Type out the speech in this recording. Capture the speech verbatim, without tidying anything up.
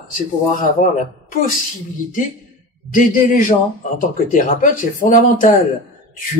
C'est pouvoir avoir la possibilité d'aider les gens. En tant que thérapeute, c'est fondamental. Tu